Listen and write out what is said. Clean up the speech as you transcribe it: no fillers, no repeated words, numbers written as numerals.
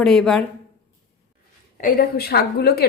এবার এই দেখো শাকগুলোকে।